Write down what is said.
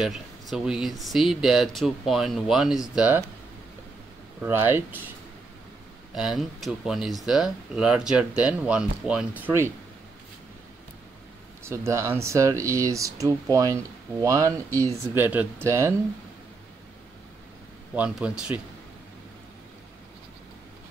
So we see that 2.1 is the right and 2 point is the larger than 1.3. So the answer is 2.1 is greater than 1.3.